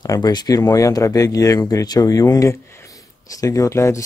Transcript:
Arba iš pirmo į antrą bėgį, jeigu greičiau įjungi, staigiau atleidi.